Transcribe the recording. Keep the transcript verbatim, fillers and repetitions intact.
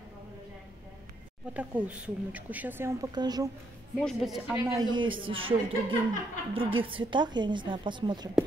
Вот такую сумочку сейчас я вам покажу. Может быть, она есть еще в другим, в других цветах, я не знаю, посмотрим.